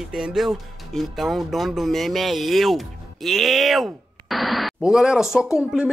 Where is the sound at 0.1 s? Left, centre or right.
Centre.